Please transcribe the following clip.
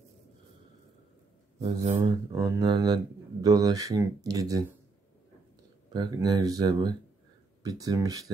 O zaman onlarla dolaşın gidin. Bak ne güzel bak. Bitirmişler.